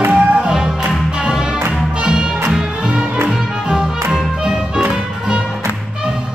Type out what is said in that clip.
(no speech)